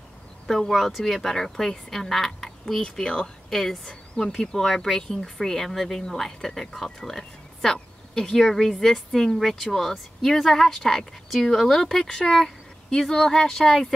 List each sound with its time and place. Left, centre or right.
0.5 s speech: centre
2.8 s a woman's voice: centre